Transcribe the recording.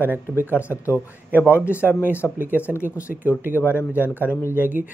Connect भी कर सकते हो। About this app में इस एप्लीकेशन की कुछ सिक्योरिटी के बारे में जानकारी मिल जाएगी।